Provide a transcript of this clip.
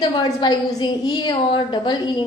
The words by using E or double E.